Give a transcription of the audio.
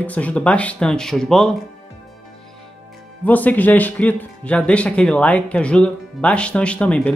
Que isso ajuda bastante, show de bola? Você que já é inscrito, já deixa aquele like que ajuda bastante também, beleza?